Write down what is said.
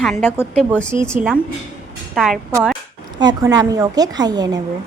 ঠান্ডা করতে বসিয়েছিলাম, তারপর এখন আমি ওকে খাইয়ে নেব।